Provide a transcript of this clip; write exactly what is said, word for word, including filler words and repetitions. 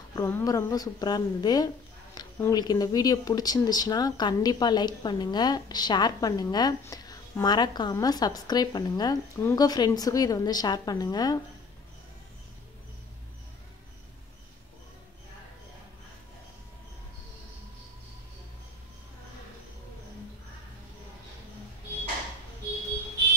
ரொம்ப ரொம்ப சூப்பராக இருந்தது. உங்களுக்கு இந்த வீடியோ பிடிச்சிருந்துச்சுன்னா கண்டிப்பாக லைக் பண்ணுங்கள், ஷேர் பண்ணுங்கள், மறக்காமல் சப்ஸ்கிரைப் பண்ணுங்கள். உங்கள் ஃப்ரெண்ட்ஸுக்கும் இதை வந்து ஷேர் பண்ணுங்கள்.